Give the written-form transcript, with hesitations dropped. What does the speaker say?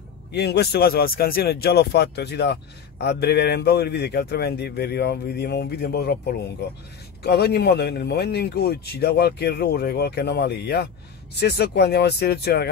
Io in questo caso la scansione già l'ho fatta, così da abbreviare un po' il video, che altrimenti vediamo un video un po' troppo lungo. Ad ogni modo, nel momento in cui ci dà qualche errore, qualche anomalia, stesso qua andiamo a selezionare.